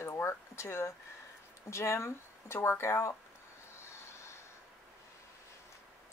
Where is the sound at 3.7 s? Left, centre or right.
Left.